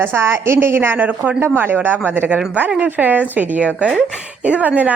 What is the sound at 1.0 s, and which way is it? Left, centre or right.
A woman's voice, right.